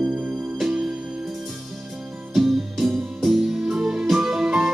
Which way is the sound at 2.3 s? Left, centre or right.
Centre.